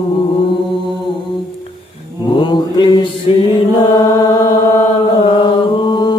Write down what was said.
Mukhlisina.